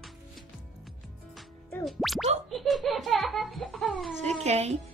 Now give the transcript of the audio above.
It's okay.